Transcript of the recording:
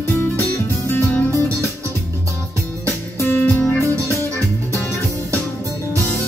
(no speech)